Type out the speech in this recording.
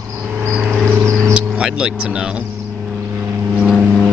I'd like to know.